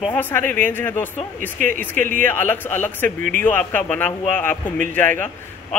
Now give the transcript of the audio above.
बहुत सारे रेंज हैं दोस्तों, इसके लिए अलग अलग से वीडियो आपका बना हुआ आपको मिल जाएगा। और